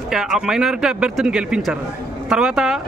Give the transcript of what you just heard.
Minority అభ్యర్థిని గెలిపించారు. తర్వాత